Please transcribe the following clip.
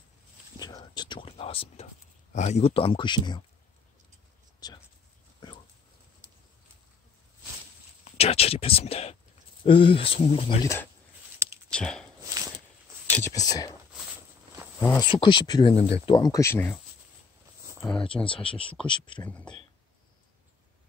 자, 저쪽으로 나왔습니다. 아, 이것도 암컷이네요. 자, 아이고. 자, 채집했습니다. 손 물고 난리다. 자, 채집했어요. 아, 수컷이 필요했는데 또 암컷이네요. 아, 저는 사실 수컷이 필요했는데.